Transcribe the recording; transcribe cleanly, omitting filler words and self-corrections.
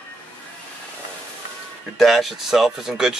Your dash itself is in good